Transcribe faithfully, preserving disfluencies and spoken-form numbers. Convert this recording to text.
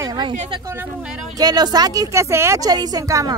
Empieza con las mujeres. Que los saques que se eche, dicen cama.